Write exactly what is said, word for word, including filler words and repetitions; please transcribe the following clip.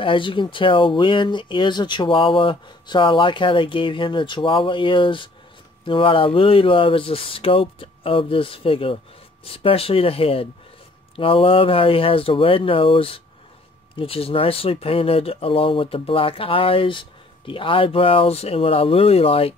As you can tell, Ren is a Chihuahua, so I like how they gave him the Chihuahua ears. And what I really love is the sculpt of this figure, especially the head. I love how he has the red nose, which is nicely painted along with the black eyes, the eyebrows, and what I really like